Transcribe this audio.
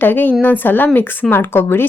ಇನ್ನೊಂದು ಸಲ ಮಿಕ್ಸ್ ಮಾಡ್ಕೊಬಿಡಿ.